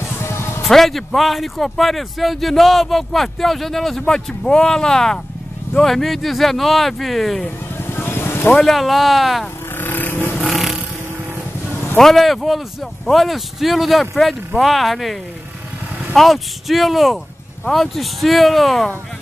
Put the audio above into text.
Fred Barney comparecendo de novo ao Quartel Janelas de Bate-Bola 2019. Olha lá. Olha a evolução. Olha o estilo da Fred Barney. Alto estilo. Alto estilo.